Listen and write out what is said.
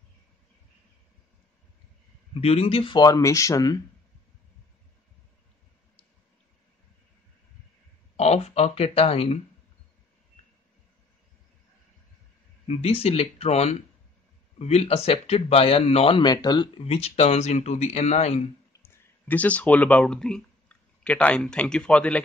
During the formation of a cation, this electron will accepted by a non-metal which turns into the anion. This is whole about the cation. Thank you for the lecture.